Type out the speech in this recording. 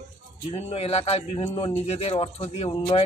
বিভিন্ন এলাকায় বিভিন্ন নিজেদের অর্থ দিয়ে উন্নয়ন।